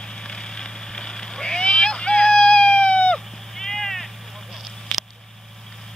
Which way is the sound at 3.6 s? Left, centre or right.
Centre.